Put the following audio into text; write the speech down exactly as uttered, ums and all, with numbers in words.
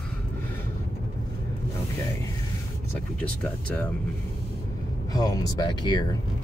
Okay, looks like we just got um, homes back here.